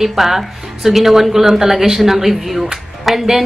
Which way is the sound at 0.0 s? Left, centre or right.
Centre.